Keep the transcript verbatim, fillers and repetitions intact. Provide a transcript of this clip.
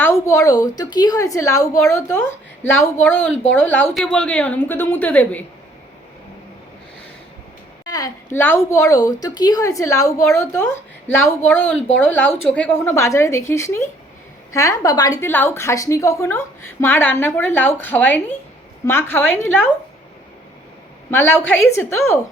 লাউ বড় তো কি হয়েছে? লাউ বড় তো, লাউ বড়, বড় লাউ কে বলবে? মুখে তো মুতে দেবে। হ্যাঁ, লাউ বড় তো কি হয়েছে? লাউ বড় তো, লাউ বড়, বড় লাউ চোখে কখনো বাজারে দেখিসনি? হ্যাঁ, বা বাড়িতে লাউ খাসনি কখনো? মা রান্না করে লাউ খাওয়ায়নি? মা খাওয়ায়নি লাউ? মা লাউ খাইয়েছে তো?